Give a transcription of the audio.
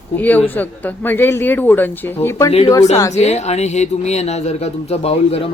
खूप येऊ शकतं. म्हणजे लीड वुडनची ही पण lid pure साग आहे. वुडनची आहे. आणि हे तुम्ही आहे ना, जर का तुमचा बाउल गरम.